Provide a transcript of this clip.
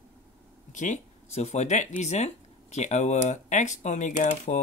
Okay, so for that reason, okay, our x omega for